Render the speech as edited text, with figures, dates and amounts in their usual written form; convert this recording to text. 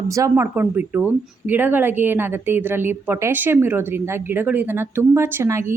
Absorb ಮಾಡ್ಕೊಂಡ್ಬಿಟ್ಟು ಗಿಡಗಳಿಗೆ ಏನಾಗುತ್ತೆ, ಇದರಲ್ಲಿ ಪೊಟ್ಯಾಷಿಯಮ್ ಇರೋದ್ರಿಂದ ಗಿಡಗಳು ಇದನ್ನು ತುಂಬ ಚೆನ್ನಾಗಿ.